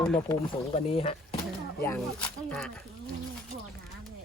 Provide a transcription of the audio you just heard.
อุณหภูมิสูงกว่านี้ฮะ อย่าง ก็ยังมาทิ้งในบ่อน้ำเลย